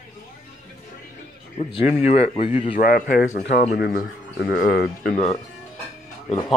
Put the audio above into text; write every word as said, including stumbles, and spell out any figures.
What gym you at where you just ride past and comment in the in the uh, in the in the